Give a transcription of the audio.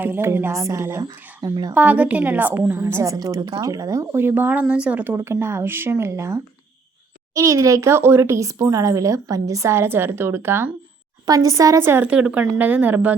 Pickle masala നമ്മൾ പാകത്തിനുള്ള ഉപ്പും ചേർത്ത് കൊടുക്കാം. കൊടുത്തിട്ടുള്ളത്. ഒരുപാടൊന്നും ചേർത്ത് കൊടുക്കേണ്ട ആവശ്യമില്ല. ഇനി ഇതിലേക്ക് 1 ടീസ്പൂൺ അളവിൽ പഞ്ചസാര ചേർത്ത് കൊടുക്കാം. പഞ്ചസാര ചേർത്ത് കൊടുക്കേണ്ടത് നിർബന്ധം.